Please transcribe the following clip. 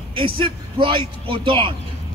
Is it bright or dark?